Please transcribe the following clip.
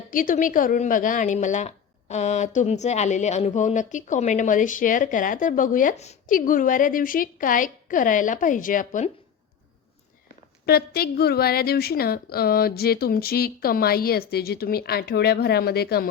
नक्की तुम्ही करून बघा आणि मला तुमचे आलेले अनुभव नक्की कॉमेंटमध्ये शेअर करा. तर बघूया की गुरुवार या दिवशी काय करायला पाहिजे आपण. प्रत्येक गुरुवार या दिवशी ना जे तुमची कमाई असते, जी तुम्ही आठवड्याभरामध्ये.